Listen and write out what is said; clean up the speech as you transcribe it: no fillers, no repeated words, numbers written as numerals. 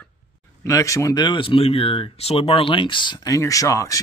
Next you want to do is move your Swaybar links and your shocks.